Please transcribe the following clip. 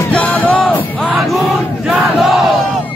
জ্বালো আগুন জ্বালো।